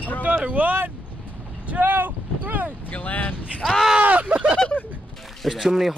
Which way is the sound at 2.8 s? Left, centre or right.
Left.